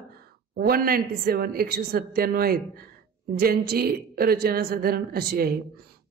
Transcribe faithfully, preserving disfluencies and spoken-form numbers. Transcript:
One ninety सेवन, एकशे सत्त्याण्णव आहेत, ज्यांची रचना साधारण अशी आहे.